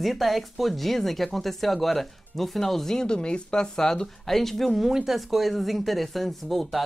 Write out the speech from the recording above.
Visita à Expo Disney, que aconteceu agora no finalzinho do mês passado, a gente viu muitas coisas interessantes voltadas